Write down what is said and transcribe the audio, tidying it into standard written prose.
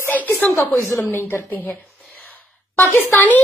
किस्म का कोई जुल्म नहीं करते हैं। पाकिस्तानी।